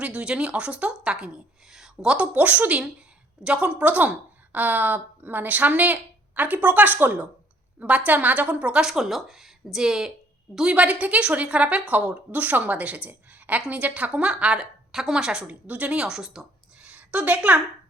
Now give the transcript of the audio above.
দুইজনই অসুস্থ, তাকে নিয়ে। গত পরশু দিন যখন প্রথম মানে সামনে আর কি প্রকাশ করলো, বাচ্চার মা যখন প্রকাশ করলো যে দুই বাড়ির থেকেই শরীর খারাপের খবর, দুঃসংবাদ এসেছে, এক নিজের ঠাকুমা আর ঠাকুমা শাশুড়ি দুজনেই অসুস্থ। তো দেখলাম।